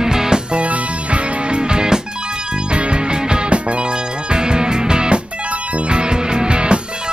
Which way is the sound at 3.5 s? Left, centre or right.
Right.